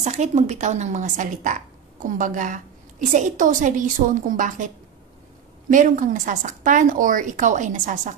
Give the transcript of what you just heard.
Masakit magbitaw ng mga salita. Kumbaga, isa ito sa reason kung bakit meron kang nasasaktan or ikaw ay nasasaktan.